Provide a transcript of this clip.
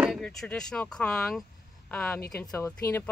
You have your traditional Kong. You can fill with peanut